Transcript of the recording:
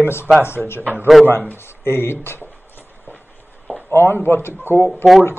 Famous passage in Romans 8 on what Paul